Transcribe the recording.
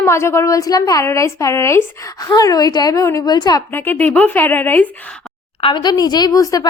মজা করে বলছিলাম fried rice fried rice, আর ওই টাইমে উনি বলছে আপনাকে দেবো ফ্রায়েড রাইস। আমি তো নিজেই বুঝতে